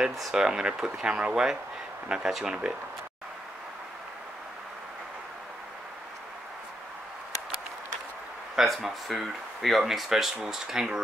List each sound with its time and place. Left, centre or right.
0.2 s speech: centre
8.5 s speech: centre